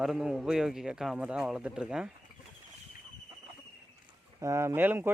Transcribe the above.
மருந்தும் உபயோகிக்காமல் தான் வளர்த்துட்ருக்கேன். மேலும்.